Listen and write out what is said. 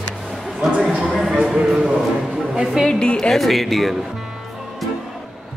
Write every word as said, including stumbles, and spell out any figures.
One second, show me your face. F A D L. F A D L.